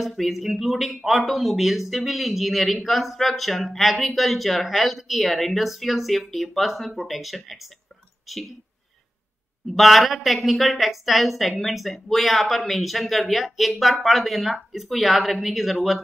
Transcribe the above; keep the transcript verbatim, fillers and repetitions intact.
Industries including automobile, civil engineering, construction, agriculture, healthcare, industrial safety, personal protection, et cetera. ठीक है, बारह technical textile segments हैं, वो यहाँ पर मेंशन कर दिया, एक बार पढ़ देना, इसको याद रखने की जरूरत।